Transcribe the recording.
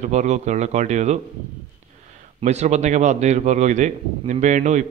ರೂಪಾಯಿವರೆಗೂ ಹೋಗ್ತದೆ, ಒಳ್ಳೆ ಕ್ವಾಲಿಟಿ ಇರೋದು. ಮೈಸೂರು ಬದನೆಕಾಯಿ ಬಂದು 15 ರೂಪಾಯಿವರೆಗೂ ಹೋಗಿದೆ. ನಿಂಬೆಹಣ್ಣು.